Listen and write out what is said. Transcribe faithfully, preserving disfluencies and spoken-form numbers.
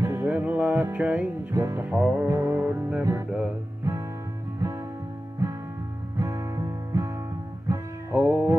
In life change, but the heart never does. Oh.